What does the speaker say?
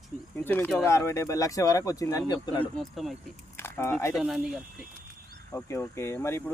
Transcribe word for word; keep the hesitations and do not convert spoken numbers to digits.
ఇంచుమించు ఒక అరవై డెబ్బై లక్ష వరకు వచ్చిందని చెప్తున్నాడు. మొత్తం అయితే ఆ, అయితే అన్ని కలిపితే. ఓకే ఓకే మరి ఇప్పుడు.